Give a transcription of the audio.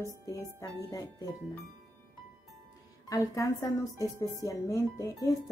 De esta vida eterna. Alcánzanos especialmente esta.